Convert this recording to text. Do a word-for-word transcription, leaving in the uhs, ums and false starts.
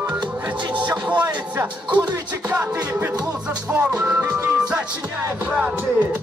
Кричить, що коїться, куди тікати, під гул затвору, який зачиняє грати.